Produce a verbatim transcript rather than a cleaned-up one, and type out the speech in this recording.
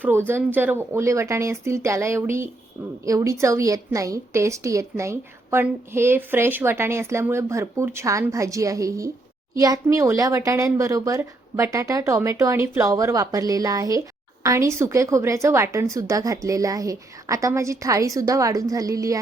Frozen जर ओले वाटाणे असतील त्याला एवढी एवढी चव येत नाही, टेस्ट येत नाही, पण हे फ्रेश वाटाणे असल्यामुळे भरपूर छान भाजी आहे ही. यात मी ओल्या वाटाण्यांबरोबर बटाटा, टोमॅटो आणि फ्लॉवर वापरलेला आहे आणि सुके खोबऱ्याचं वाटणसुद्धा घातलेलं आहे. आता माझी थाळीसुद्धा वाढून झालेली आहे.